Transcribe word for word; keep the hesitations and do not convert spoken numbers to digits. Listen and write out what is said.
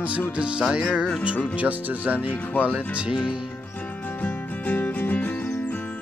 Who desire true justice and equality.